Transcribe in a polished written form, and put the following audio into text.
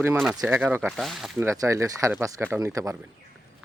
পরিমাণ আছে 11 কাঠা, আপনারা চাইলে 5.5 কাঠাও নিতে পারবেন।